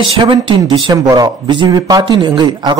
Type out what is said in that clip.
17 December o BJP party ni wngwi.